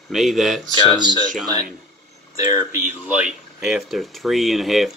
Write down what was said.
May that sun God said, shine. Let there be light. After 3.5